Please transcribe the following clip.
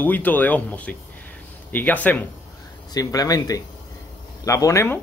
Tubito de ósmosis. ¿Y qué hacemos? Simplemente la ponemos.